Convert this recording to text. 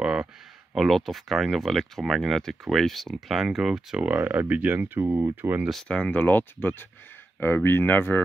a lot of kind of electromagnetic waves on plant growth. So I began to understand a lot, but we never.